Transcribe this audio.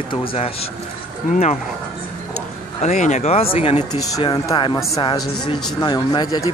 Tózás. Na, a lényeg az, igen, itt is ilyen tájmasszázs, ez így nagyon megy.